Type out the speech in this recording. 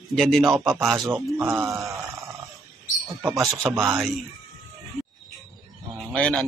Diyan din ako papasok, pagpapasok sa bahay. Ngayon,